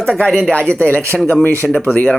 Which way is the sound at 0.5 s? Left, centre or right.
Left.